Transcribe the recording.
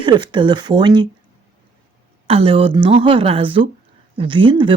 Ігри в телефоні. Але одного разу він